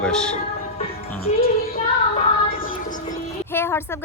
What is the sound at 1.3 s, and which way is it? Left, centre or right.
Music, left.